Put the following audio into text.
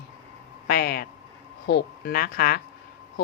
8 6 นะคะ